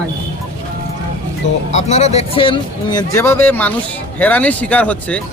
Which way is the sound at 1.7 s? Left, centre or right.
Left.